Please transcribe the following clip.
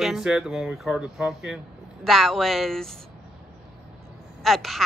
Set, the one we carved the pumpkin. That was a